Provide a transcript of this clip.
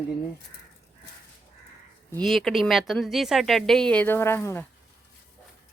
దీన్ని. ఇక్కడ ఈ మెత్తంది తీసి అటు అడ్డే ఏదో రకంగా.